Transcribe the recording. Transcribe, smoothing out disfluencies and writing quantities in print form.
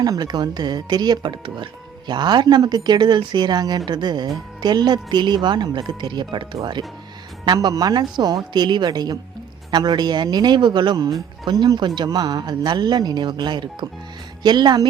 நம்மளுக்கு தெரியப்படுத்துவார். யார் நமக்கு கெடுதல் செய்கிறாங்கன்றது தெள்ள தெளிவாக நம்மளுக்கு தெரியப்படுத்துவார். நம்ம மனசும் தெளிவடையும். நம்மளுடைய நினைவுகளும் கொஞ்சம் கொஞ்சமாக அது நல்ல நினைவுகளாக இருக்கும். எல்லாமே.